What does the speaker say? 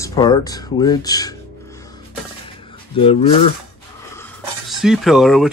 Part, which the rear C-pillar, which